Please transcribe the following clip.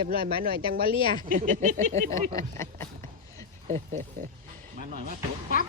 ยบร้อยหมาหน่อยจังบ่เลีย มาหน่อยมาตกปั๊บ